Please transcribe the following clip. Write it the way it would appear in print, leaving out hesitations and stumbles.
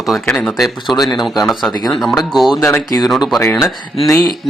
ൊക്കെയാണ് ഇന്നത്തെ എപ്പിസോഡ് തന്നെ നമുക്ക് കാണാൻ സാധിക്കുന്നത്. നമ്മുടെ ഗോവിന്ദാണ് കീതുവിനോട് പറയുന്നത്, നീ